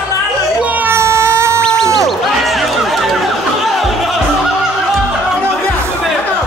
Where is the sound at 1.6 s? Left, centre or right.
Centre.